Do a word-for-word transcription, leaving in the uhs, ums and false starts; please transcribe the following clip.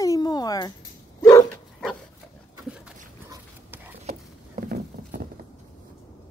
Anymore.